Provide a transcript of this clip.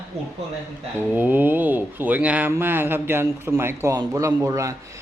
อุดพวกอะไรต่าง โอ้สวยงามมากครับ ยันสมัยก่อนโบราณโบราณ